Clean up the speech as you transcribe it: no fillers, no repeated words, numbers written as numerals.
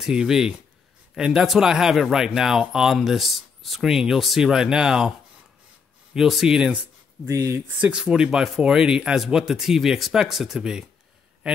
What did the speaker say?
TV. And that's what I have it right now on this screen. You'll see right now, you'll see it in the 640 by 480 as what the TV expects it to be. And